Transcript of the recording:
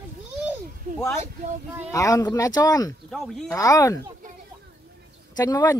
អូនកុំណាជន់អូនចេញមកវិញ។